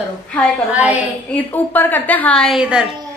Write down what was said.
हाय करो, हाय करो। ऊपर करते हैं हाय इधर।